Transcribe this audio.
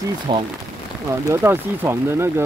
溪床啊，流到溪床的那个。